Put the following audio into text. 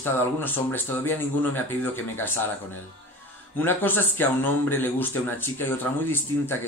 A algunos hombres, todavía ninguno me ha pedido que me casara con él. Una cosa es que a un hombre le guste una chica y otra muy distinta que